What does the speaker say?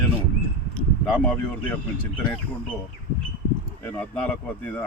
ಏನು ಗ್ರಾಮಾಭಿವೃದ್ಧಿಯ ಚಿಂತನೆ ಇಟ್ಕೊಂಡು ಏನು 14, 15.